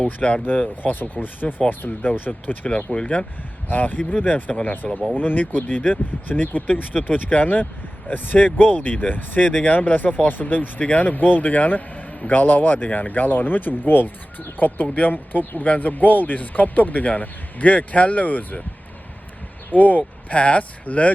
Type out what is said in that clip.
Tovushlarni hosil qilish uchun fors tilida o'sha точка lar qo'yilgan. Hebruda ham shunaqa narsalar bor. Uni nikud deydi. Shu nikudda uchta точка ni segol deydi. Se degani, bilasizlar, fors tilida uch degani, gol degani голова degani. Голова nima uchun gol? Koptokni ham to'p urganingizda gol deysiz, koptok degani. G kalla o'zi. O past, L.